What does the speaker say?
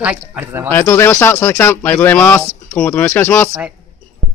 はい、ありがとうございます。ありがとうございました。佐々木さん、ありがとうございます。今後ともよろしくお願いします。はい。